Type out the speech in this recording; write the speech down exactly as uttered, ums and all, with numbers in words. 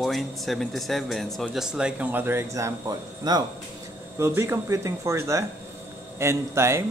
point seven seven. So just like yung other example. Now, we'll be computing for the end time.